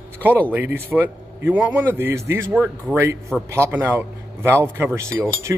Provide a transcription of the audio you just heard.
It's called a lady's foot. You want one of these. These work great for popping out valve cover seals. Two